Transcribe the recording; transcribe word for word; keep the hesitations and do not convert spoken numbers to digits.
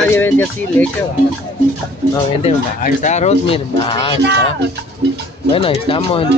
Nadie vende así leche, va. No venden, ahí está Ruth, miren, ah, ahí está. Bueno, ahí estamos.